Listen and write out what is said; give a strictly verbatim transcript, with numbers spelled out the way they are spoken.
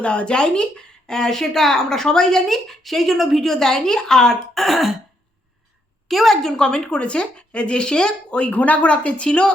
দেওয়া যায়নি, সেটা আমরা সবাই জানি, সেই জন্য ভিডিও দেয়নি। আর কেউ একজন কমেন্ট করেছে যে সে ওই ঘোড়া ঘোড়াতে ছিল।